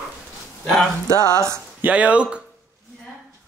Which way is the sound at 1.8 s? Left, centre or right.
Centre.